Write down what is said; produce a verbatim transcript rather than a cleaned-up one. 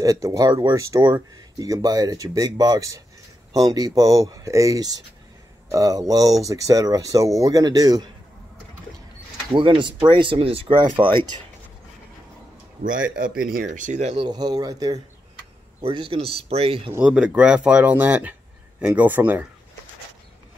At the hardware store. You can buy it at your big box, Home Depot, Ace, uh, Lowe's, et cetera. So what we're gonna do, we're gonna spray some of this graphite right up in here. See that little hole right there? We're just gonna spray a little bit of graphite on that and go from there.